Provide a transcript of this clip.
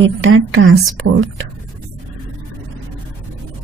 Data transport.